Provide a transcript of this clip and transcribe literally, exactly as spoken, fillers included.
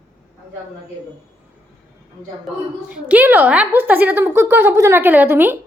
আমি যাবো না, কে আমি যাবো না। কি হলো? হ্যাঁ, বুঝতাছি না, তুমি কথা বুঝো না কে লেগা তুমি?